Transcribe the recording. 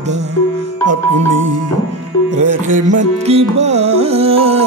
अपनी रहमत की।